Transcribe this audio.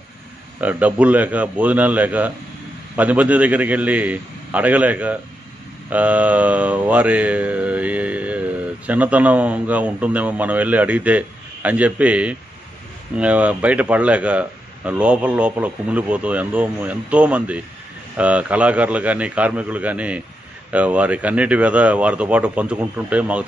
డబ్బులు లేక, భోజనాలు లేక, 10 మంది దగ్గరికి వెళ్ళి అడగలేక, వారి చిన్నతనంగా ఉంటుందేమో మనం వెళ్ళి అడిగితే అని చెప్పి బయట పడలేక లోపల లోపల కుమిలిపోతూ ఎంతోమంది కళాకారులు కానీ కార్మికులు కానీ వారి కన్నీటి వ్యధ వారితో పాటు పంచుకుంటుంటే మాకు.